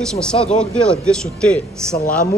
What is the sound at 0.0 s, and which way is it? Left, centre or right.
A man's voice, centre.